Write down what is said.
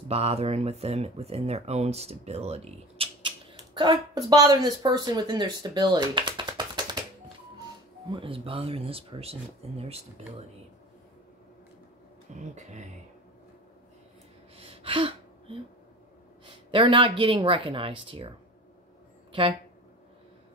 Bothering with them within their own stability. Okay, what's bothering this person within their stability? What is bothering this person within their stability? Okay. Huh. They're not getting recognized here. Okay?